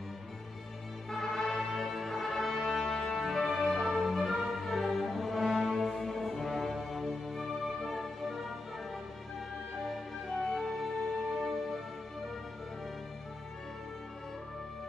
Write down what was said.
(no speech)